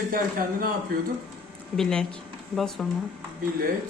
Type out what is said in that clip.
Çekerken de ne yapıyorduk? Bilek. Bas onu. Bilek.